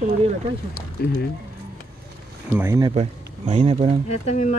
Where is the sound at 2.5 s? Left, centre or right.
Centre.